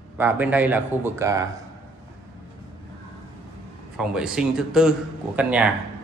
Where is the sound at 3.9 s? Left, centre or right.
Centre.